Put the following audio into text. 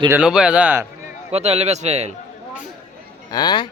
দুইটা 90,000। কত হলে বেচবেন? হ্যাঁ।